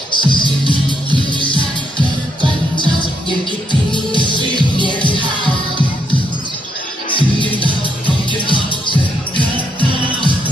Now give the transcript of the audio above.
谢谢你友善的关照，也祝你新年好。新年到，放鞭炮，真热闹。